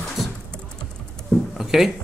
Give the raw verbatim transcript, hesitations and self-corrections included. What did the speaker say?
Okay.